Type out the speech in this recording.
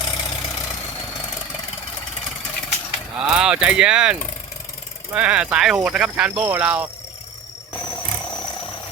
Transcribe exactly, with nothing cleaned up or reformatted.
อ้าวใจเย็น แม่สายโหดนะครับชานโบเรา